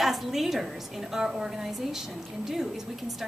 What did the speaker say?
As leaders in our organization can do is we can start.